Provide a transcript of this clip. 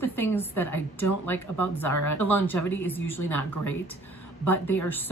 The things that I don't like about Zara, the longevity is usually not great, but they are